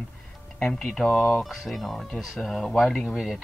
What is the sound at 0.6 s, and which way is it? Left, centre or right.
Speech, left.